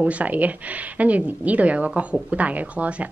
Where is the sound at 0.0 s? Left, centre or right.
Right.